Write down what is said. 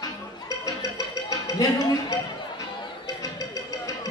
Lẹ́nu.